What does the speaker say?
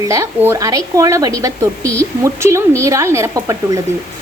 ஓர் அரைக்கோள வடிவத் தொட்டி முற்றிலும் நீரால் நிரப்பப்பட்டுள்ளது.